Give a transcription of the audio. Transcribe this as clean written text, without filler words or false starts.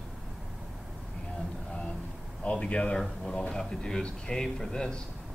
And altogether, what I'll have to do is K for this.